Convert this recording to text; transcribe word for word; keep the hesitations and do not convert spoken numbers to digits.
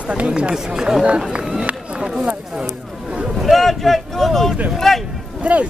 Trage unu, trei! Trei.